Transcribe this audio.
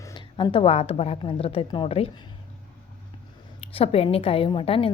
ಅಂತ ವಾತ್ ಬರಾಕೆ ನಿಂದಿರ್ತೈತೆ ನೋಡ್ರಿ. ಸ್ವಲ್ಪ ಎಣ್ಣೆ ಕಾಯೋ ಮಟ.